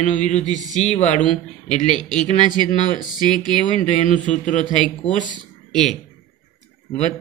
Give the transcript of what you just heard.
એનું વિરોધી સી વાળું, એટલે એકના છેદમાં સેક એ હોય ને તો એનું સૂત્ર થાય કોસ એ.